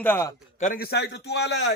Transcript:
कारण की साईड तू आला.